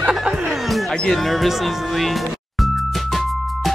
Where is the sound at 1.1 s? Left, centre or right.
Centre.